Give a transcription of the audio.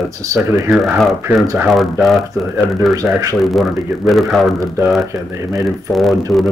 It's the second appearance of Howard Duck. The editors actually wanted to get rid of Howard the Duck, and they made him fall into an